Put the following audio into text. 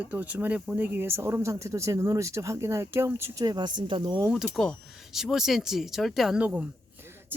또 주말에 보내기 위해서 얼음 상태도 제 눈으로 직접 확인할 겸 출조해 봤습니다. 너무 두꺼워. 15cm 절대 안 녹음.